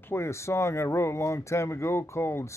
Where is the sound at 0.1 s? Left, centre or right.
Left.